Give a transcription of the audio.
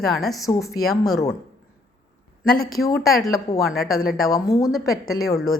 ഇതാണ് സൂഫിയ മെറൂൺ. നല്ല ക്യൂട്ടായിട്ടുള്ള പൂവാണ് കേട്ടോ അതിലുണ്ടാവുക. 3 പെറ്റലേ ഉള്ളൂ.